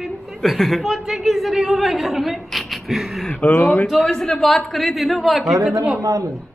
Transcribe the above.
पोचे घिस रही हूँ मैं घर में। और मम्मी? जो इसने बात करी थी ना, वो हकीकत में।